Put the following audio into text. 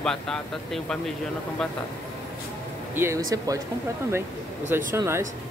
Batata, tem o parmegiana com batata. E aí você pode comprar também os adicionais.